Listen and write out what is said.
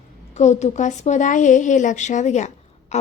कौतुकास्पद आहे हे लक्षात घ्या.